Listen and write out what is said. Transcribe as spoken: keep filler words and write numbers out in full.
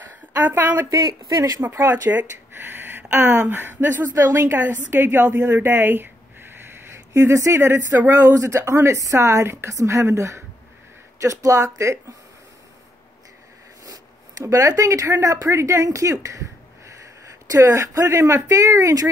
I finally fi- finished my project. Um, this was the link I gave y'all the other day. You can see that it's the rose. It's on its side because I'm having to just block it. But I think it turned out pretty dang cute. To put it in my fairy entry.